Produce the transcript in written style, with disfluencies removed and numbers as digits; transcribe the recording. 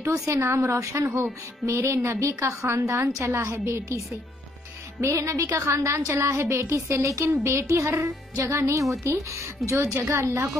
से नाम रोशन हो, मेरे नबी का ख़ानदान चला है बेटी से, मेरे नबी का ख़ानदान चला है बेटी से। लेकिन बेटी हर जगह नहीं होती, जो जगह अल्लाह को।